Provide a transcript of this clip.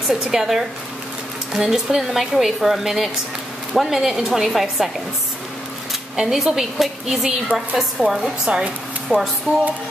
Mix it together and then just put it in the microwave for a minute, 1 minute and 25 seconds. And these will be quick, easy breakfast for, oops, sorry, for school.